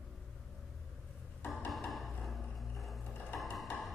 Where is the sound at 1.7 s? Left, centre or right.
Centre.